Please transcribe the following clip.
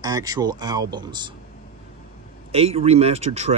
Actual albums. 8 remastered tracks.